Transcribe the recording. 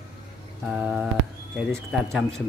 Jadi sekitar jam